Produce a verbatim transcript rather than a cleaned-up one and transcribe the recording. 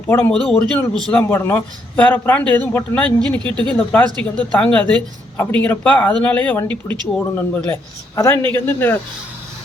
போடும்போது original push தான் போடணும். வேறு பிராண்டு எதுவும் போட்டோம்னா இன்ஜின் ஹீட்டுக்கு இந்த பிளாஸ்டிக் வந்து தாங்காது. அப்படிங்கிறப்ப அதனாலேயே வண்டி பிடிச்சி ஓடும் நண்பர்களே. அதான் இன்றைக்கி வந்து இந்த.